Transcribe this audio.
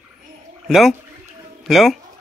Hello? Hello?